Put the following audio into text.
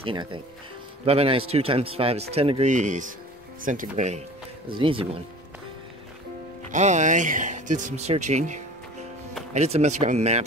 I think. Divided by 9 is 2 times 5 is 10 degrees centigrade. That was an easy one. I did some searching. I did some messing around with maps.